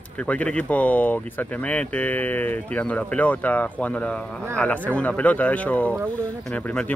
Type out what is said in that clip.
Que cualquier equipo quizá te mete, tirando la pelota, jugando a la segunda pelota. Ellos en el primer tiempo.